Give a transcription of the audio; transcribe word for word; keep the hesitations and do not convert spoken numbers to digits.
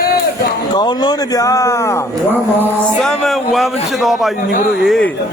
ကောင်းလုံးနေဗျာ One more. ခုနစ် တစ်ဖြစ်သွားပါပြီညီကိုတို့ရေ။